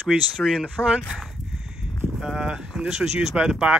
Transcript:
Squeeze 3 in the front. And this was used by the